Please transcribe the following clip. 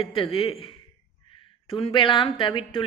அடுத்தது துன்பெலாம் தவிர்த்து.